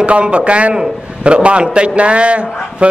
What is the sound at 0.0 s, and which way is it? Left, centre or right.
A man's voice, right.